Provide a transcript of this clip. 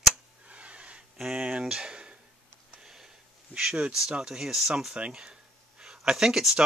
And we should start to hear something. I think it started.